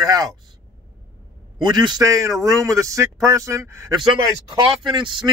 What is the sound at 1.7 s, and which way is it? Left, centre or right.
Speech, right.